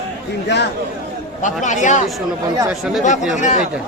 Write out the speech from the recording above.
48 49 হলে বিক্রি হবে এইটা।